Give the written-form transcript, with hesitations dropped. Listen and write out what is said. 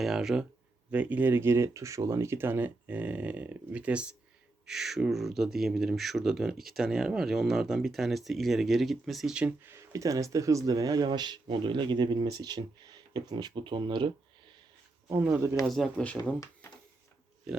Ayarı ve ileri geri tuşu olan iki tane vites şurada diyebilirim. Şurada dön iki tane yer var ya, onlardan bir tanesi ileri geri gitmesi için, bir tanesi de hızlı veya yavaş moduyla gidebilmesi için yapılmış butonları. Onlara da biraz yaklaşalım.